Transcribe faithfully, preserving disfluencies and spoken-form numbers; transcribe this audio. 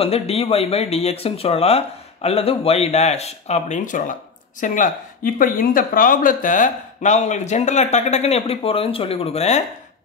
வந்து dy by டிஎக்ஸ்ன்னு சொல்லலாம், அல்லது ஒய் டேஷ் அப்படின்னு சொல்லலாம். சரிங்களா? இப்போ இந்த ப்ராப்ளத்தை நான் உங்களுக்கு ஜென்ரலாக டக்கு டக்குன்னு எப்படி போகிறதுன்னு சொல்லி கொடுக்குறேன்.